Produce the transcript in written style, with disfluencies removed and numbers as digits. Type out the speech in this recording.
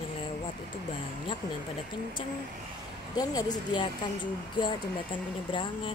Yang lewat itu banyak dan pada kenceng, dan nggak disediakan juga jembatan penyeberangan.